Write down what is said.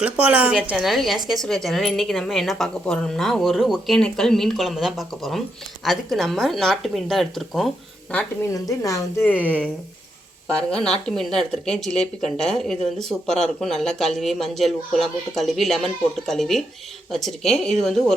போகலாம். Surya channel, SK Surya channel. இன்றைக்கி நம்ம என்ன பார்க்க போகிறோம்னா ஒரு ஒகேனக்கல் மீன் குழம்பு தான் பார்க்க போகிறோம். அதுக்கு நம்ம நாட்டு மீன் தான் எடுத்திருக்கோம். நாட்டு மீன் வந்து நான் வந்து பாருங்கள், நாட்டு மீன் தான் எடுத்திருக்கேன். ஜிலேபி கண்டை. இது வந்து சூப்பராக இருக்கும். நல்லா கழுவி மஞ்சள் உப்புலாம் போட்டு கழுவி லெமன் போட்டு கழுவி வச்சுருக்கேன். இது வந்து ஒரு